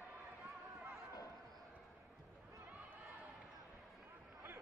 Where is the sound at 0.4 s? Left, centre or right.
Centre.